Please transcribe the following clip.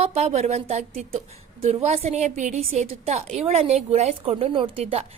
ಕೋಪ ಬರುವಂತಾಗ್ತಿತ್ತು. ದುರ್ವಾಸನೆಯ ಬೀಡಿ ಸೇದುತ್ತಾ ಇವಳನ್ನೇ ಗುರಾಯಿಸ್ಕೊಂಡು ನೋಡ್ತಿದ್ದ.